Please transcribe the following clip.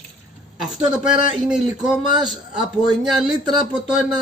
Αυτό εδώ πέρα είναι υλικό μας από 9 λίτρα από το ένα.